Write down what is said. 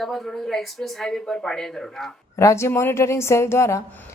Ahmedabad Vadodara express highway પર પાડ્યા દરોડા. રાજ્ય મોનિટરિંગ સેલ દ્વારા.